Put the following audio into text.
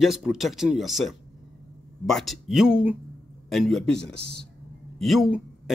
Just protecting yourself, but you and your business, you.